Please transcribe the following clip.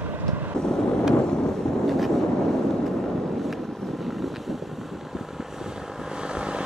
(no speech)